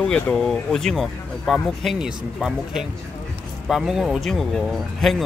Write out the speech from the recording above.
쪽에도 오징어 빠묵행이 있습니다. 빠묵행. 빠묵은 오징어고 행은.